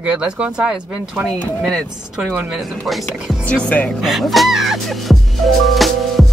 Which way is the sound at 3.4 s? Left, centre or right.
Left.